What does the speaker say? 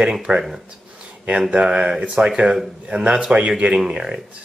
Getting pregnant. And it's like and that's why you're getting married.